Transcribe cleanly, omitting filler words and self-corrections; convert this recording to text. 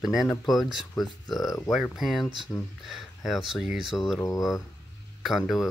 Banana plugs with the wire pants, and I also use a little conduit.